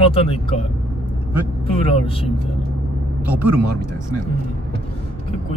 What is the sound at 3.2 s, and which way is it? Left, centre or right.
Speech, centre.